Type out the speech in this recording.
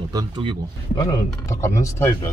어떤 쪽이고? 나는 다 갚는 스타일이라.